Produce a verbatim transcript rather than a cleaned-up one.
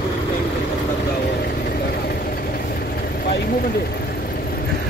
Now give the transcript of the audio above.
Pak Imu mende.